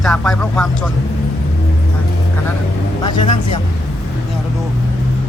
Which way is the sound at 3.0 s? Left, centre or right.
Centre.